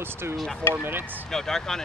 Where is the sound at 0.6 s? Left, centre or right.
Left.